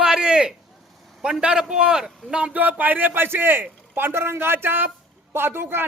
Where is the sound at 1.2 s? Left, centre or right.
Centre.